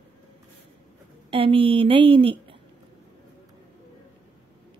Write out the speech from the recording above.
أمينين.